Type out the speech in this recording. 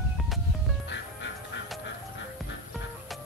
(no speech)